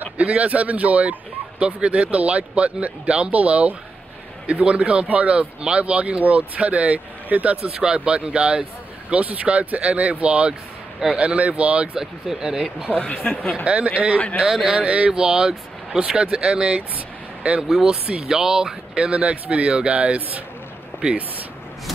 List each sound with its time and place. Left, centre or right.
0.0 s speech: right
7.8 s speech: centre
12.0 s speech: centre
12.9 s speech: left
13.7 s speech: right
14.3 s speech: centre
16.9 s vehicle: centre
17.6 s speech: centre